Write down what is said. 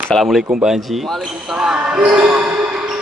Assalamualaikum Pak Haji. Waalaikumsalam.